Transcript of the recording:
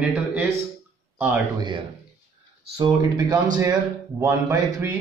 Denominator is R2 here. So it becomes here 1 by 3.